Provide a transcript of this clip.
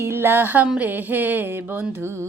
দিলাম রে হে বন্ধু।